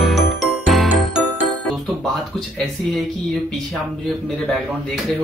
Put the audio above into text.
दोस्तों बात कुछ ऐसी है कि ये पीछे आप मुझे मेरे बैकग्राउंड देख रहे हो।